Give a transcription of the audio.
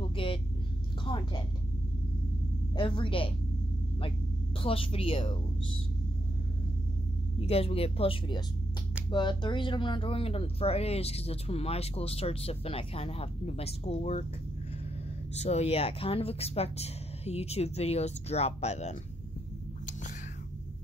Will get content every day, like plush videos. You guys will get plush videos. But the reason I'm not doing it on Friday is because that's when my school starts up and I kind of have to do my schoolwork. So yeah, I kind of expect YouTube videos to drop by then.